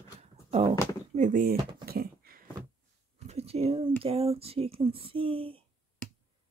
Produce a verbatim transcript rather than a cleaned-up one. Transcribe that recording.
Oh, maybe, okay. Put you down so you can see.